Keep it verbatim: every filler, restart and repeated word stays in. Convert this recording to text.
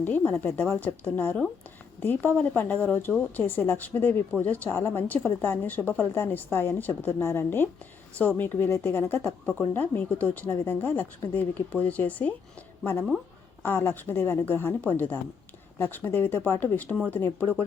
మన పెద్దవాళ్ళు చెప్తున్నారు. దీపావళి పండగ రోజు చేసే లక్ష్మీదేవి పూజ చాలా మంచి ఫలితాన్ని, శుభ ఫలితాన్ని ఇస్తాయని చెబుతున్నారండి. సో మీకు వీలైతే కనుక తప్పకుండా మీకు తోచిన విధంగా లక్ష్మీదేవికి పూజ చేసి మనము ఆ లక్ష్మీదేవి అనుగ్రహాన్ని పొందుదాము. లక్ష్మీదేవితో పాటు విష్ణుమూర్తిని ఎప్పుడు కూడా.